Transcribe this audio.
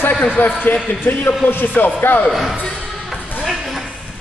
Seconds left, champ. Continue to push yourself. Go.